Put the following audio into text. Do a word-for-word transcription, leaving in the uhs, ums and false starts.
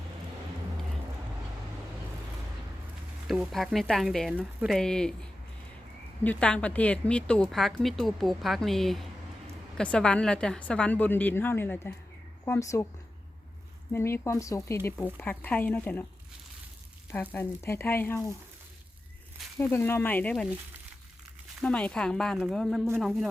ตู้ผักในต่างแดนเนาะผู้ใด อยู่ต่างประเทศมีตู้ผัก มีตู้ปลูกผักนี่ ก็สวรรค์ละจ้ะสวรรค์บนดินเฮานี่ละจ้ะความสุข มันมีความสุขที่ได้ปลูกผักไทยเนาะจ้ะเนาะ ผักอันไทยๆเฮา เมื่อเบิ่งหน่อไม้ได้บัดนี้ หน่อไม้ข้างบ้านหรือว่ามันบ่แม่นของพี่น้อง